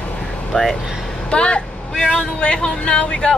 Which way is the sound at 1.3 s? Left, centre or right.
Left.